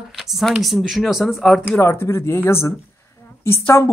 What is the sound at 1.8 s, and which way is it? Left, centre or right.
Speech, left.